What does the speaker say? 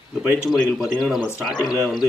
இந்த பயிற்சி முறைகள் பார்த்திங்கன்னா நம்ம ஸ்டார்டிங்கில் வந்து